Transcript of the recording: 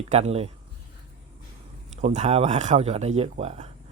กันเลย ผมท้าว่าข้าวหยอดได้เยอะกว่า